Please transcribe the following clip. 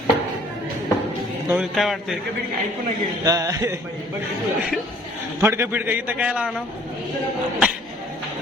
काय वाटतंय? फडकं बिडकं इथं काय लहान?